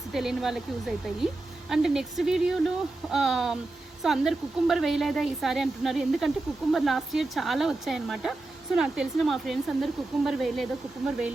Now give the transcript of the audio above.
తెలియని వాళ్ళకి యూజ్ అవుతాయి. అండ్ నెక్స్ట్ వీడియోలో సో అందరు కుకుంబర్ వేయలేదా ఈసారి అంటున్నారు. ఎందుకంటే cucumber last year చాలా వచ్చాయన్నమాట. సో నాకు తెలిసిన మా ఫ్రెండ్స్ అందరు కుకుంబర్ వేయలేదు, కుకుంబర్ వేయలేదు.